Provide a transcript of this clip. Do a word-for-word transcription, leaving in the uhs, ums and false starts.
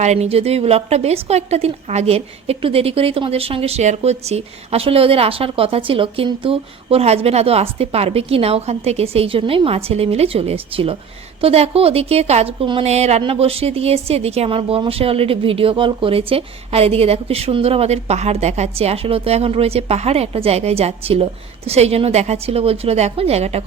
পারেনি। যদিও এই ব্লগটা বেশ কয়েকটা দিন আগের, একটু দেরি করেই তোমাদের সঙ্গে শেয়ার করছি। আসলে ওদের আসার কথা ছিল, কিন্তু ওর হাজব্যান্ড আদৌ আসতে পারবে কি না ওখান থেকে, সেই জন্যই মা ছেলে মিলে চলে এসেছিলো। তো দেখো ওদিকে কাজ মানে রান্না বসিয়ে দিয়ে এসছে, এদিকে আমার বরমশাই already video call করেছে। আর এদিকে দেখো কি সুন্দর আমাদের পাহাড় দেখাচ্ছে। আসলে তো এখন রয়েছে পাহাড়ে, একটা জায়গায় যাচ্ছিল, তো সেই জন্য দেখাচ্ছিল, বলছিল দেখো জায়গাটা।